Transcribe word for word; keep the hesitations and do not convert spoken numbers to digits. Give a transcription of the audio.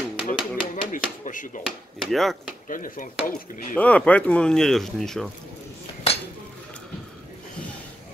Он на месяц посчитал. Я? Конечно, он в Полушкино ездит. А, поэтому он не режет ничего.